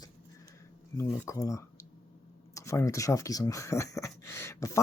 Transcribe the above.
Nulo Cola. Fajne te szafki są. No.